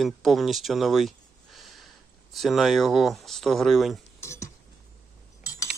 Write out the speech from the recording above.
Він повністю новий. Ціна його 100 гривень.